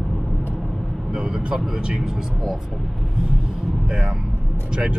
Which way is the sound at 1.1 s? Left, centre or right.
Right.